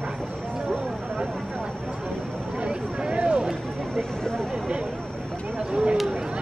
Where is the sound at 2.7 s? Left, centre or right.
Right.